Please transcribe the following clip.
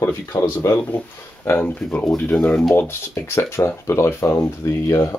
Quite a few colours available, and people are already doing their own mods, etc. But I found the